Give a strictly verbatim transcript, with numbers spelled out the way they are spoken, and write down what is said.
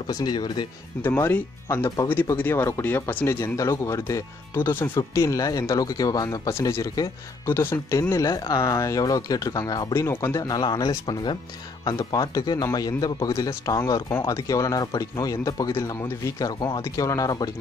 Percentage வருது, இந்த மாதிரி அந்த பகுதி பகுதியாக வரக்கூடிய பர்சன்டேஜ் எந்த அளவுக்கு வருது, டூ தௌசண்ட் ஃபிஃப்டீனில் எந்த அளவுக்கு அந்த பர்சன்டேஜ் இருக்குது, டூ தௌசண்ட் டென்னில் எவ்வளோ கேட்டிருக்காங்க அப்படின்னு உட்காந்து நல்லா அனலைஸ் பண்ணுங்கள். அந்த பார்ட்டுக்கு நம்ம எந்த பகுதியில் ஸ்ட்ராங்காக இருக்கோம், அதுக்கு எவ்வளோ நேரம் படிக்கணும், எந்த பகுதியில் நம்ம வந்து வீக்காக இருக்கோம், அதுக்கு எவ்வளோ நேரம் படிக்கணும்.